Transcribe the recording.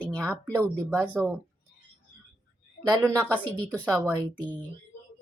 I-upload, 'di ba? So, lalo na kasi dito sa YT.